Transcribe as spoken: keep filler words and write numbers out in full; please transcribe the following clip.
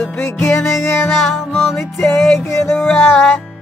The beginning and I'm only taking a ride.